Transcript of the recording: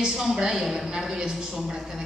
Sombra y a Bernardo y a su sombra cada